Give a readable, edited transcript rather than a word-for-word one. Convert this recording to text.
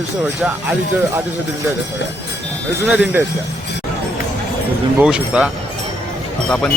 व्हायच्या आधीच्या दिंड्या आहेत त्या सगळ्या, म्हणजे जुन्या दिंड्या आहेत त्या. तर तुम्ही बघू शकता, आता आपण.